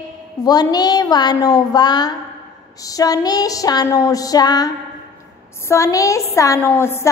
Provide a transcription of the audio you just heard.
વને વાનો વા, શને શાનો શા, સને સાનો.